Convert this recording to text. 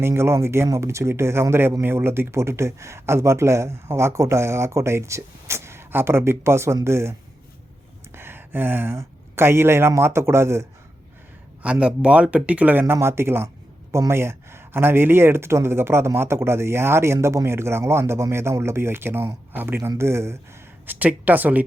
நீங்களும் உங்கள் கேம் அப்படின்னு சொல்லிட்டு சௌந்தர்யா பொம்மையை உள்ளே தூக்கி போட்டுட்டு அது பாட்டில் வாக் அவுட் ஆயிடுச்சு. அப்புறம் பிக் பாஸ் வந்து கையில எல்லாம் மாற்றக்கூடாது, அந்த பால் பெட்டிக்குள்ளே வேணால் மாற்றிக்கலாம் பொம்மையை, ஆனால் வெளியே எடுத்துகிட்டு வந்ததுக்கப்புறம் அதை மாற்றக்கூடாது, யார் எந்த பொம்மையை எடுக்கிறாங்களோ அந்த பொம்மையை தான் உள்ளே போய் வைக்கணும் அப்படின்னு வந்து ஸ்ட்ரிக்டாக சொல்லி.